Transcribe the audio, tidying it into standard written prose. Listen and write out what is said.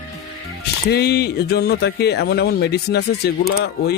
সেই জন্য তাকে এমন এমন মেডিসিন আছে যেগুলা ওই